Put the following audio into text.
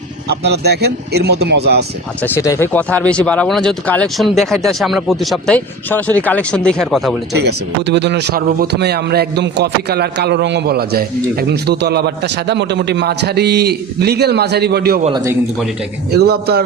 আপনারা দেখেন, এর মধ্যে মজা আছে। আচ্ছা সেটাই ভাই, কথা আর বেশি বাড়াবো না, যেহেতু কালেকশন দেখাইতে আসে আমরা প্রতি সপ্তাহে সরাসরি কালেকশন দেখে আর কথা বলি। ঠিক আছে ভাই। প্রতিবেদনের সর্বপ্রথমে আমরা একদম কফি কালার, কালো রঙও বলা যায়, একদম শুধু তলাবারটা সাদা, মোটামুটি মাঝারি লিগেল মাঝারি বডিও বলা যায় কিন্তু বডিটাকে। এগুলো আপনার।